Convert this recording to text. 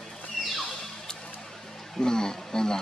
ហ្នឹងហើយ។